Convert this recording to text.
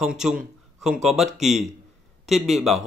Không trung, không có bất kỳ thiết bị bảo hộ.